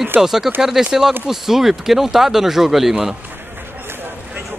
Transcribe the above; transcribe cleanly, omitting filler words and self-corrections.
Então, só que eu quero descer logo pro sub, porque não tá dando jogo ali, mano.